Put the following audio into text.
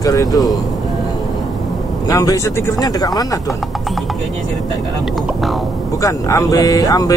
Stiker itu. Ngambil stikernya dekat mana, Tuan? Stikernya saya letak dekat lampu. Bukan, ambil.